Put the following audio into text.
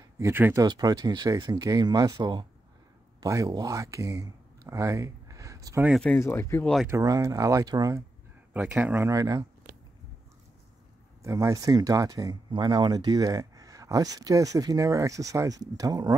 You can drink those protein shakes and gain muscle by walking. All right? There's plenty of things, like people like to run. I like to run, but I can't run right now. That might seem daunting. You might not want to do that. I suggest if you never exercise, don't run.